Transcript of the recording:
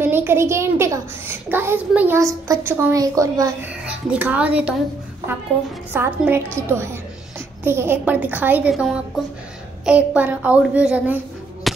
नहीं करेगी एंड का। गाइस मैं यहाँ से बच चुका हूँ, एक और बार दिखा देता हूँ आपको, 7 मिनट की तो है, ठीक है। एक बार दिखाई देता हूँ आपको, एक बार आउट भी हो जाते हैं।